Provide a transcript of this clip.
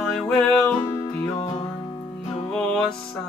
I will be on your side.